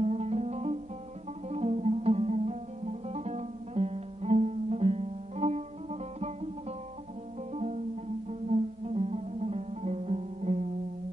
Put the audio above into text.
(no speech)